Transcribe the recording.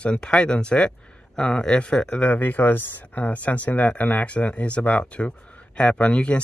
And tightens it if the vehicle is sensing that an accident is about to happen. You can